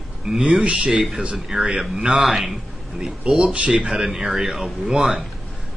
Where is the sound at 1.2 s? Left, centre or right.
Centre.